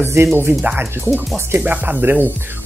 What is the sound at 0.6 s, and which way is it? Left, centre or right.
Speech, right.